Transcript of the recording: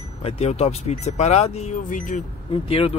Vai ter o top speed separado e o vídeo inteiro do